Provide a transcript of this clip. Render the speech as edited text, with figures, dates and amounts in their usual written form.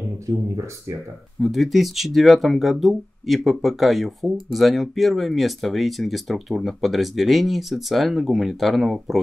Внутри университета. В 2009 году ИППК ЮФУ занял первое место в рейтинге структурных подразделений социально-гуманитарного профиля.